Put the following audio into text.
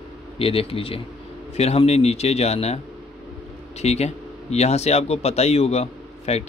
ये देख लीजिए। फिर हमने नीचे जाना है, ठीक है। यहाँ से आपको पता ही होगा फैक्ट।